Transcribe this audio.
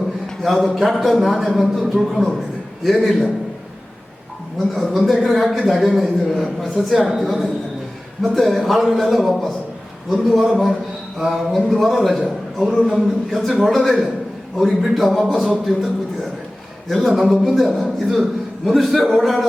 ಯಾವುದೋ ಕ್ಯಾಪ್ಟನ್ ನಾನೇ ಬಂದು ತುಳ್ಕೊಂಡು ಹೋಗ್ತಿದೆ, ಏನಿಲ್ಲ. ಒಂದು ಎಕರೆಗೆ ಹಾಕಿದ್ದು ಹಾಗೇನೆ ಇದು ಸಸ್ಯ ಹಾಕ್ತೀವಲ್ಲ ಇಲ್ಲ. ಮತ್ತು ಆಳುಗಳೆಲ್ಲ ವಾಪಸ್ ಒಂದು ವಾರ ರಜಾ. ಅವರು ನಮ್ಮ ಕೆಲಸಕ್ಕೆ ಹೊರಡೋದೇ ಇಲ್ಲ, ಅವ್ರಿಗೆ ಬಿಟ್ಟು ವಾಪಸ್ ಹೋಗ್ತೀವಿ ಅಂತ ಕೂತಿದ್ದಾರೆ. ಎಲ್ಲ ನಮ್ಮೊಬ್ಬಂದೇ ಅಲ್ಲ, ಇದು ಮನುಷ್ಯರೇ ಓಡಾಡೋ.